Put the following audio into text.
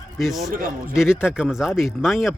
Biz Yorduk ama hocam. diri takımız abi, idman yap.